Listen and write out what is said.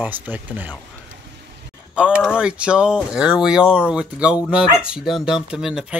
Prospecting out. All right, y'all, there we are with the gold nuggets. She done dumped them in the